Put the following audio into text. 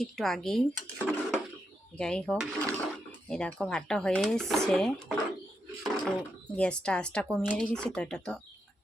একটু আগেই। যাই হোক, এই দেখো ভাতটা হয়ে এসছে। তো গ্যাসটা আঁচটা কমিয়ে রেখেছি, তো এটা তো।